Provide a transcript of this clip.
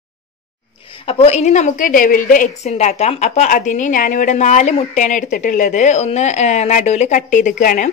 അപ്പോൾ ഇനി നമുക്ക് ഡെവിൾഡ് എഗ്സ് ഉണ്ടാക്കാം. അപ്പോൾ അതിന് ഞാനിവിടെ 4 മുട്ടയാണ് എടുത്തിട്ടുള്ളത്. ഒന്ന് നടുവിൽ കട്ട് ചെയ്തിരിക്കുകയാണ്.